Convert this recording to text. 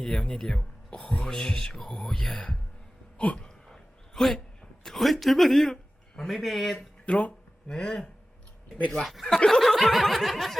เดียวนิดเดียวโอ้ยโอ้ยแย่โอ้ยเฮ้ยเฮ้ยเจ็บมาเนี่ย มันไม่เบ็ด เหรอ เออเบ็ดว่ะ。